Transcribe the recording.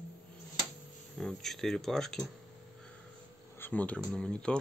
Вот 4 плашки. Смотрим на монитор.